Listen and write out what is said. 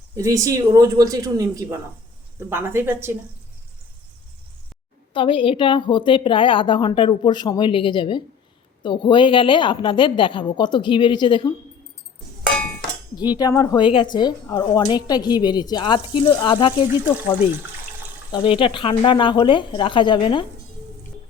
ঋষি রোজ বলছে একটু নিমকি বানাও, তো বানাতেই পারছি না। তবে এটা হতে প্রায় আধা ঘন্টার উপর সময় লেগে যাবে। তো হয়ে গেলে আপনাদের দেখাবো কত ঘি বেরিয়েছে। দেখুন ঘিটা আমার হয়ে গেছে, আর অনেকটা ঘি বেরিয়েছে, আধ কিলো আধা কেজি তো হবেই। তবে এটা ঠান্ডা না হলে রাখা যাবে না।